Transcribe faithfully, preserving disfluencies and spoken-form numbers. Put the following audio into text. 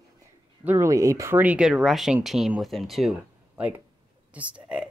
Literally a pretty good rushing team with him, too. Like, just.